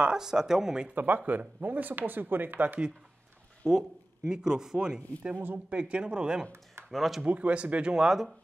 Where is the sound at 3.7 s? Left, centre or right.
Centre.